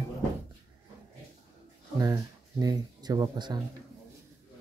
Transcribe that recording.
Nah, ini coba pasang.